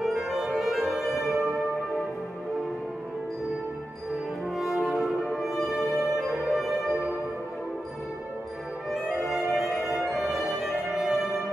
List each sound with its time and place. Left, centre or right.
0.0 s music: centre
4.6 s music: centre
8.9 s music: centre